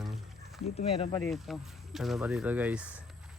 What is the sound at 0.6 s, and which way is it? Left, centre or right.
Speech, centre.